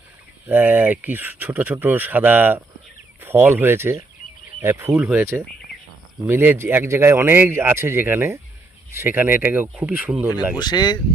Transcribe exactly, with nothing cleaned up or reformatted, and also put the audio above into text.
কি ছোট ছোট সাদা ফল হয়েছে, ফুল হয়েছে, মিলে এক জায়গায় অনেক আছে যেখানে, সেখানে এটাকে খুবই সুন্দর লাগে। বসে।